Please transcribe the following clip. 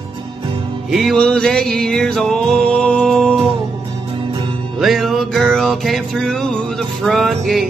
He was 8 years old. Little girl came through the front gate.